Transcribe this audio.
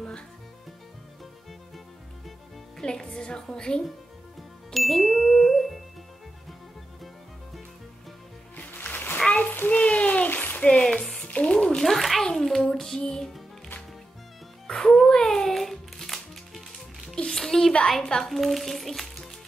Gemacht. Vielleicht ist es auch ein Ring. Ding. Als nächstes. Oh, noch ein Moji. Cool. Ich liebe einfach Mojis. Ich